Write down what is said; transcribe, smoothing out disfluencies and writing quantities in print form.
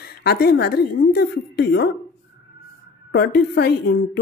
அதே மாதிரி இந்த 50யும் 25 இன்ட்டு.